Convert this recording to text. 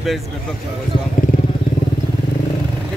Zimepewa kiongozi wangu.